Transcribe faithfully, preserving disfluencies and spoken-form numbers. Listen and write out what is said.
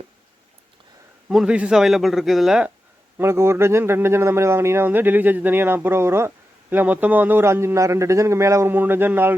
மூணு sizes available இருக்குது இதில். உங்களுக்கு ஒரு டஜன், ரெண்டு டஜன் அந்த மாதிரி வாங்கினீங்கன்னா வந்து டெலிவரி சார்ஜ் தனியாக நாற்பது ரூபா வரும். இல்லை மொத்தமாக வந்து ஒரு அஞ்சு, ரெண்டு டஜனுக்கு மேலே ஒரு மூணு டஜன், நாலு.